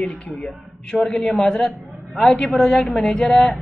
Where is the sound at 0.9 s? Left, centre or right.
Centre.